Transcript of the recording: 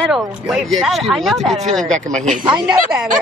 Middle. Wait, yeah, excuse me, let the good feeling back in my hand. I know that.